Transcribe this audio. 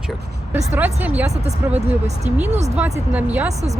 Ресторація м'яса та справедливості. Мінус 20 на м'ясо з.